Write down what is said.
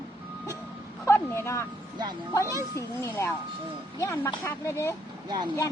คนนี่เนาะ ย่านหยัง พ่อใหญ่สิงห์นี่แหล้ว เออ ย่านบักคักเลยเด้ ย่านหยัง